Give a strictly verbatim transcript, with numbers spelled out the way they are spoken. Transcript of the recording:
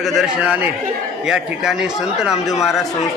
मार्गदर्शनाने या ठिकाणी संत नामदेव महाराज संस्था.